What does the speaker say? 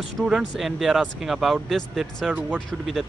Students, and they are asking about this, that sir, what should be the